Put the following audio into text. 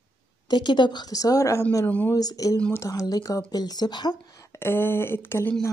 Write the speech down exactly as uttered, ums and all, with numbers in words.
ده كده باختصار أهم الرموز المتعلقة بالسبحة. آه اتكلمنا.